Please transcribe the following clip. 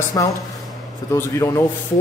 Westmount. For those of you who don't know,